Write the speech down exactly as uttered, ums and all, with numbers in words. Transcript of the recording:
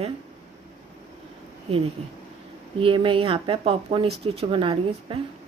ये देखिए, ये मैं यहाँ पे पॉपकॉर्न स्टिच बना रही हूँ इस पर।